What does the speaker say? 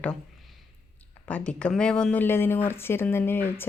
കേട്ടോ. അപ്പം അധികം വേവൊന്നുമില്ല ഇതിന്, കുറച്ച് നേരം തന്നെ വേവിച്ചാൽ.